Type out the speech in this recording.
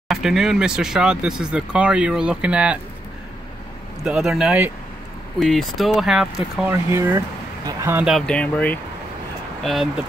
Afternoon, Mr. Shaw. This is the car you were looking at the other night. We still have the car here at Honda of Danbury, and the